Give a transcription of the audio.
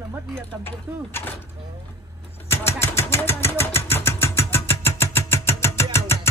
Là mất đi tầm 1,4 triệu. Và gạch không hết bao nhiêu.